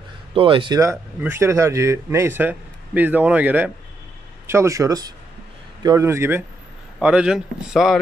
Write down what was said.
Dolayısıyla müşteri tercihi neyse biz de ona göre çalışıyoruz. Gördüğünüz gibi aracın sağ